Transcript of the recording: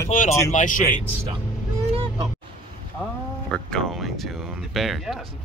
Put on my shades. Stop. We're going to Umberto's.